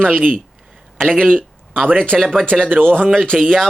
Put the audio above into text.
നൽകി, അല്ലെങ്കിൽ അവരെ ചിലപ്പോൾ ചില ദ്രോഹങ്ങൾ ചെയ്യാം.